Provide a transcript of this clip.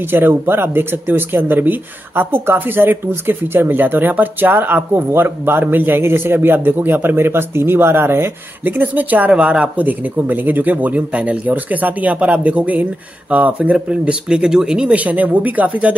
Feature है ऊपर, आप देख सकते हो इसके अंदर भी आपको काफी सारे टूल्स के फीचर मिल जाते हैं। और यहाँ पर 4 आपको बार मिल जाएंगे। जैसे कि अभी आप देखोगे यहाँ पर मेरे पास 3 ही बार आ रहे हैं, लेकिन इसमें 4 बार आपको देखने को मिलेंगे जो कि वॉल्यूम पैनल के। और उसके साथ ही यहाँ पर आप देखोगे इन फिंगरप्रिंट डिस्प्ले के जो एनिमेशन है वो भी काफी ज्यादा।